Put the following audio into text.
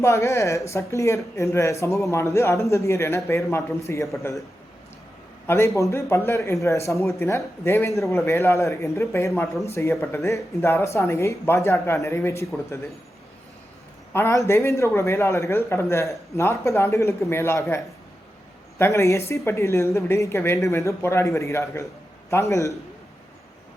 முன்பாக சக்கிலியர் என்ற சமூகமானது அருந்ததியர் என பெயர் மாற்றம் செய்யப்பட்டது. அதே போன்று பள்ளர் என்ற சமூகத்தினர் தேவேந்திரகுல வேளாளர் என்று பெயர் மாற்றம் செய்யப்பட்டது. இந்த அரசாணையை பாஜக நிறைவேற்றி கொடுத்தது. ஆனால் தேவேந்திரகுல வேளாளர்கள் கடந்த 40 ஆண்டுகளுக்கு மேலாக தங்களை எஸ்சி பட்டியலிலிருந்து விடுவிக்க வேண்டும் என்று போராடி வருகிறார்கள். தாங்கள்